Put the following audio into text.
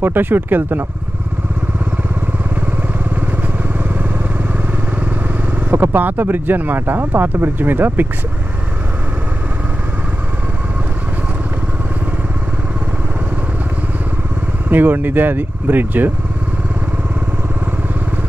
ఫోటోషూట్కి వెళ్తున్నాం. ఒక పాత బ్రిడ్జ్ అనమాట. పాత బ్రిడ్జ్ మీద పిక్స్. ఇగోండి ఇదే అది బ్రిడ్జ్.